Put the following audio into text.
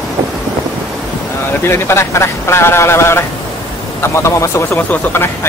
Tapi lah ni panas, panas, panas, panas, panas, panas, panas. Tak mau, tak mau, masuk, masuk, masuk, masuk, panas.